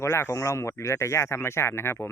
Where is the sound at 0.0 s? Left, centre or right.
Left.